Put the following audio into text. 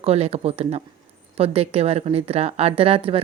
కోలేకపోతున్నాం. పొద్దెక్కే వరకు నిద్ర, అర్ధరాత్రి వరకు.